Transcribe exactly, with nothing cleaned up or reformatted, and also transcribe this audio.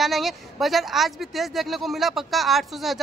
जानेंगे। बाजार आज भी तेज देखने को मिला, पक्का आठ सौ से हजार।